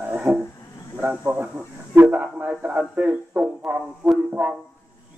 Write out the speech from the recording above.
ចម្រើនពរភាសាខ្មែរច្រើនពេក ទុំផង អង្គុយផង។